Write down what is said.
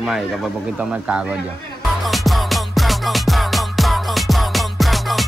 Marico, por poquito me cago yo.